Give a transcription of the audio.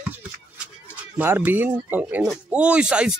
Marvin, tang ina. Uy, size.